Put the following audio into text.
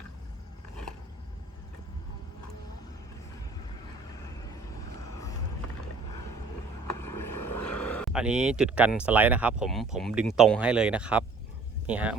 อันนี้จุดกันสไลด์นะครับผมดึงตรงให้เลยนะครับ นี่ฮะ